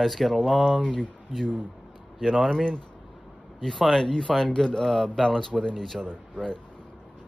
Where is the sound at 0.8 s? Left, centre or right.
Left.